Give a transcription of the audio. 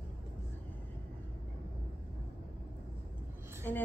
And